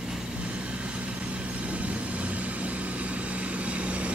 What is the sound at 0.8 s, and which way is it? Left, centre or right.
Vehicle, right.